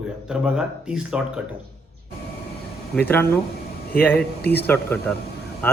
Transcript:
तर बघा, T slot cutter. मित्रांनो, हे आहे T slot cutter.